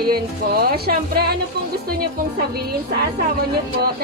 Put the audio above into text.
Ayun po. Siyempre, ano pong gusto niyo pong sabihin sa asawa niyo po?